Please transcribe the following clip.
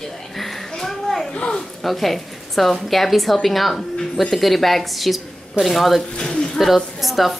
Okay, so Gabby's helping out with the goodie bags. She's putting all the little stuff.